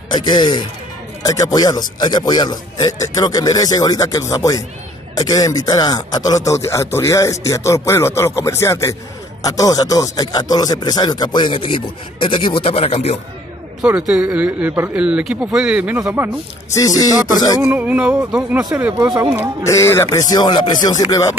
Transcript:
Hay que apoyarlos, hay que apoyarlos. Creo que merecen ahorita que los apoyen. Hay que invitar a todas las autoridades y a todo el pueblo, a todos los comerciantes, a todos, a todos los empresarios que apoyen este equipo. Este equipo está para campeón. Sobre el equipo fue de menos a más, ¿no? Sí, 1-2, 1-0, después 2-1, ¿no? La presión siempre va.